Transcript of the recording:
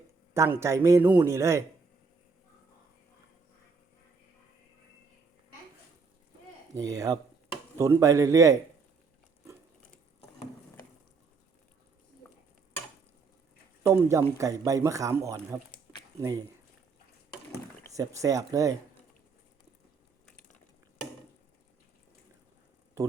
ตั้งใจเมนูนี่เลย นี่ครับ ตุ๋นไปเรื่อยๆ ต้มยำไก่ใบมะขามอ่อนครับ นี่ แซ่บๆเลย